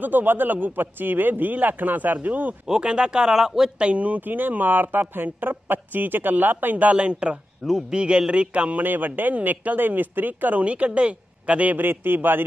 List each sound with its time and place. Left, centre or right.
0.0 s speech: right
2.6 s speech: centre
3.7 s speech: right
8.8 s speech: right
10.6 s speech: right
11.7 s a man's voice: right